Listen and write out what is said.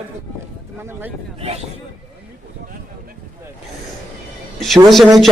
शिवसेनेचे.